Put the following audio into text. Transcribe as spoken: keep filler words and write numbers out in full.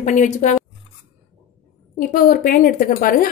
பண்ணி வச்சுக்கோங்க. இப்போ ஒரு பேன் எடுத்துக்க பாருங்கள்.